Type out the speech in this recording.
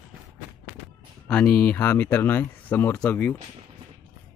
आणि हा मित्रांनो आहे समोरचा व्ह्यू.